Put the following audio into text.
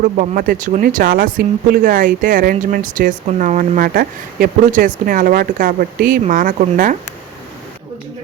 బొమ్మ తెచ్చుకుని చాలా సింపుల్గా అయితే అరేంజ్మెంట్స్ చేసుకున్నాం అనమాట. ఎప్పుడూ చేసుకునే అలవాటు కాబట్టి మానకుండా.